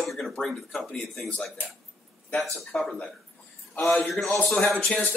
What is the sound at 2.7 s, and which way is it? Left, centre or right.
A man's voice, centre.